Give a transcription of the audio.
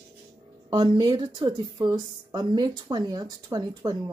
On May 20th, 2021,